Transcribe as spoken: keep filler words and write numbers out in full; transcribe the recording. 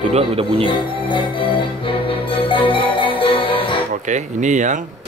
Dua udah bunyi. Oke, ini yang